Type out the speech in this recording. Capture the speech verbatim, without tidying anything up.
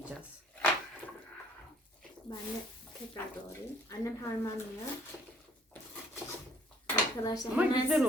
Ben de tekrar doğrayayım. Annem harmanlıyor. Arkadaşlar hemen Ama güzel.